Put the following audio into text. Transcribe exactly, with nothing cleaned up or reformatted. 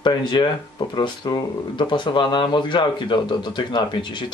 Będzie po prostu dopasowana moc grzałki do, do, do tych napięć. Jeśli